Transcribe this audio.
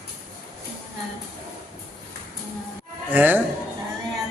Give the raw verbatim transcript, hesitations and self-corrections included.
হ্যাঁ।